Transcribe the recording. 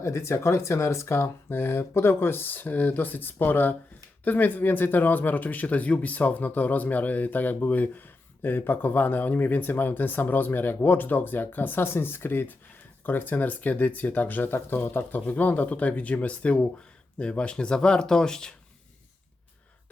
Edycja kolekcjonerska. Pudełko jest dosyć spore. To jest mniej więcej ten rozmiar, oczywiście to jest Ubisoft, no to rozmiar tak jak były pakowane, oni mniej więcej mają ten sam rozmiar jak Watch Dogs, jak Assassin's Creed, kolekcjonerskie edycje, także tak to wygląda. Tutaj widzimy z tyłu właśnie zawartość.